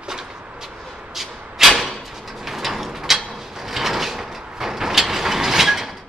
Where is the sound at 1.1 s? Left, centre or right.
Centre.